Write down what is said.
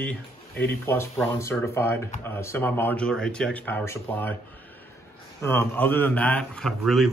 80 plus bronze certified semi-modular ATX power supply. Other than that, I've really